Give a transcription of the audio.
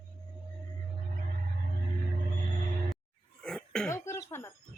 लवकरच होणार.